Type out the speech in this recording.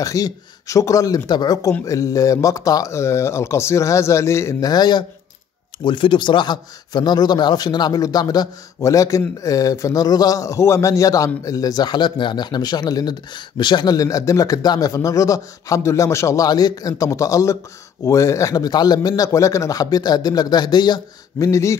أخيه. شكرا لمتابعتكم المقطع القصير هذا للنهاية. والفيديو بصراحة فنان رضا ما يعرفش ان أنا اعمل له الدعم ده، ولكن فنان رضا هو من يدعم زي حالاتنا، يعني إحنا مش إحنا اللي نقدم لك الدعم يا فنان رضا. الحمد لله ما شاء الله عليك، انت متألق وإحنا بنتعلم منك، ولكن أنا حبيت أقدم لك ده هدية مني ليك.